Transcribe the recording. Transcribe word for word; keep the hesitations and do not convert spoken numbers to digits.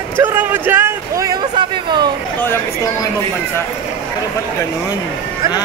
Tsura mo dyan! Uy, ano sabi mo? Ito, alam gusto ko mga ibang bansa. Pero ba't ganun? Ano?